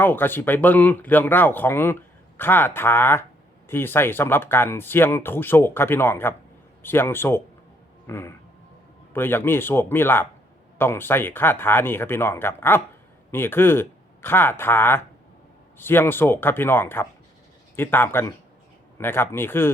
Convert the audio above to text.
าก็สิไปเบิ่งเรื่องเล่าวของคาถาที่ใส่สำหรับการเสี่ยงโชคครับพี่น้องครับ เสี่ยงโชค เพื่ออยากมีโชคมีลาภต้องใส่คาถานี่ครับพี่น้องครับ เอ้า นี่คือคาถา เสี่ยงโชคครับพี่น้องครับ ติดตามกัน นะครับ นี่คือ